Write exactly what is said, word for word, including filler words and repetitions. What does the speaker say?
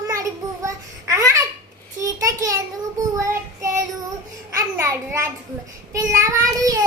మరి బువ్వ? ఆహా, సీతకి ఎందుకు బువ్వ పెట్టలేదు అన్నాడు రాజకుమార్. పిల్లవాడు.